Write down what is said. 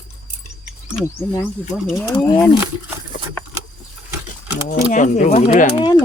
นี่เป็นหยังสิบ่เห็น โอ้ เป็นหยังสิบ่เห็น